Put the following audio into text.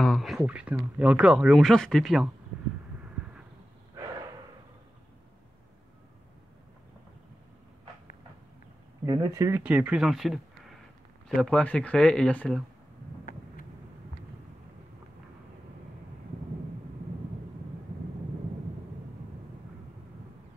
Oh putain. Et encore, le Hongin c'était pire. Il y a une autre cellule qui est plus dans le sud. C'est la première qui s'est créée et il y a celle-là.